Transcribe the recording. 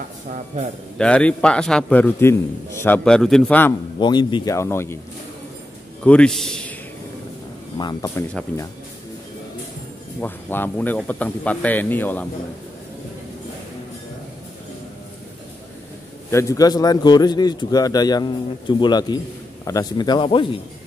Sabar. Dari Pak Sabarudin, Sabarudin Farm, wong indi gak ono iki. Goris. Mantap ini sapinya. Wah, lampune kok peteng dipateni ya lampune. Dan juga selain goris ini juga ada yang jumbo lagi. Ada simental apa sih?